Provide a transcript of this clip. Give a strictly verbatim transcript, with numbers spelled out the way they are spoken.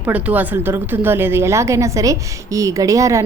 పడుతూ అసలు దొరుకుతుందో లేదో, ఎలాగైనా సరే ఈ గడియారాన్ని.